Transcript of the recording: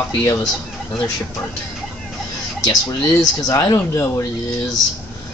Copy of another ship part. Guess what it is, because I don't know what it is.